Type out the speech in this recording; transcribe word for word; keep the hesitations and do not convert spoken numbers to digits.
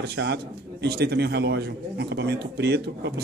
Prateado. A gente tem também um relógio com acabamento preto, com a